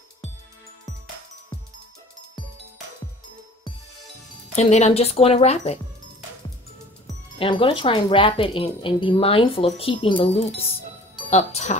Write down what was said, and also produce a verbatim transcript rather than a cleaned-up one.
And then I'm just going to wrap it. And I'm gonna try and wrap it in, and be mindful of keeping the loops up top.